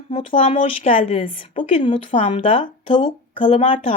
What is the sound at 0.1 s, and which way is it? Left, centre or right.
Speech, left.